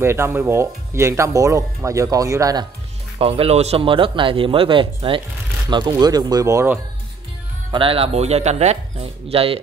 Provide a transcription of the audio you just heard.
Về 50 bộ, về 100 bộ luôn mà giờ còn nhiêu đây nè. Còn cái lô summer đất này thì mới về đấy, mà cũng gửi được 10 bộ rồi. Và đây là bộ dây can red, dây.